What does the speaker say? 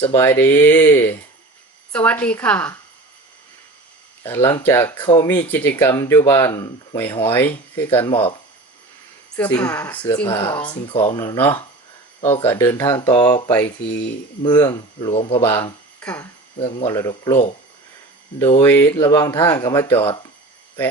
สบายดี สวัสดีค่ะ หลังจากเข้ามีกิจกรรมอยู่บ้านห้วยหอย คือการมอบ เสื้อผ้า เสื้อผ้า สิ่งของ สิ่งของเนาะ เราก็เดินทางต่อไปที่เมืองหลวงพระบาง ค่ะ เมืองมรดกโลก โดยระหว่างทางก็มาจอดแวะ